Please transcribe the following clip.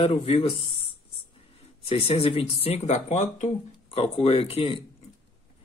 0,625 dá quanto? Calculei aqui.